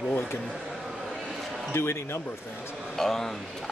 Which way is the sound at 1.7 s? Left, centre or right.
Left.